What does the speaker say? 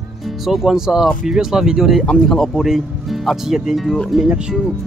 So, kwansa previous la video te apni khan opor te aji yate etu Monyakshu.